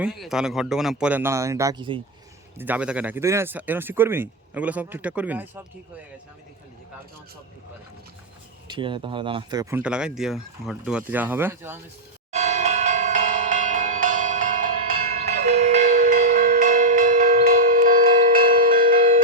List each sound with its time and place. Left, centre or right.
0.0 s speech: centre
8.6 s speech: centre
12.3 s bell: right